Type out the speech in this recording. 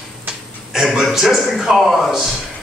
But just because